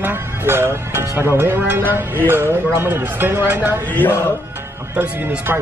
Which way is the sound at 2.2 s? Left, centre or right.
Right.